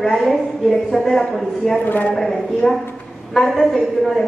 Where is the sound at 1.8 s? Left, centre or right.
Left.